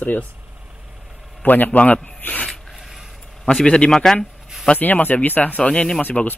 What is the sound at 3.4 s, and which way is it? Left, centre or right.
Speech, centre.